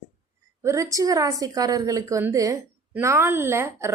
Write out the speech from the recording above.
விருச்சிக ராசிக்காரர்களுக்கு வந்து 4ல்.